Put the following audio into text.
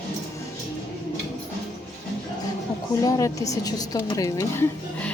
Окуляри 1100 гривень.